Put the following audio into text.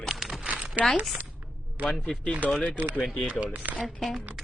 Price? $115 to $28. Okay.